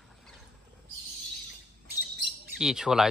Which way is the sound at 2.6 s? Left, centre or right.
Centre.